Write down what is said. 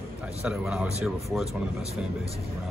I said it when I was here before, it's one of the best fan bases around.